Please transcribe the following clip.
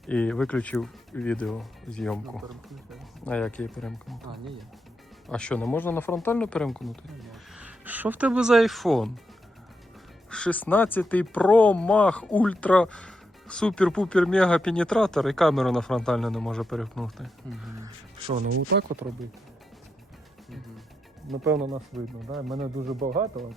І виключив відео зйомку. Ну, перемкни. А як її перемкнути? А, ні, є. А що, не можна на фронтальну перемкнути? Що в тебе за iPhone? 16 Pro Max Ultra Супер-пупер мега пенетратор і камеру на фронтальну не може перемкнути. Що, ну отак от робити? Напевно, нас видно, да? Мене дуже багато.